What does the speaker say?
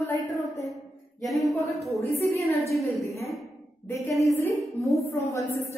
Lighter होते हैं, यानी उनको अगर थोड़ी सी भी एनर्जी मिलती है, they can easily move from one system.